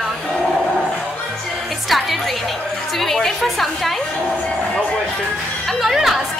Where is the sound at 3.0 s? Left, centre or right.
Centre.